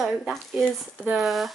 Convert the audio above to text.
So that is the